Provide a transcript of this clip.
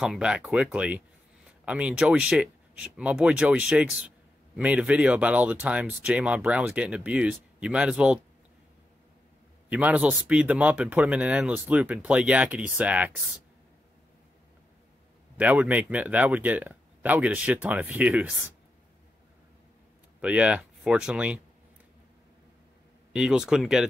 Come back quickly. I mean, my boy Joey Shakes made a video about all the times Jamon Brown was getting abused. You might as well speed them up and put them in an endless loop and play Yakety Sax. That would get a shit ton of views. But yeah, fortunately, Eagles couldn't get it.